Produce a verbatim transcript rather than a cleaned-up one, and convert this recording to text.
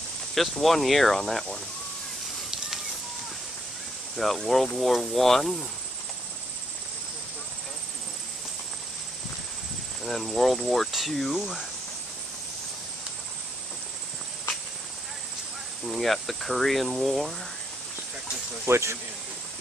Just one year on that one. Got World War One. And then World War Two. And you got the Korean War, which